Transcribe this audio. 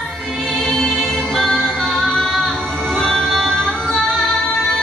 Сипала.